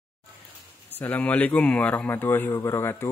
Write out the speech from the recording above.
Assalamualaikum warahmatullahi wabarakatuh.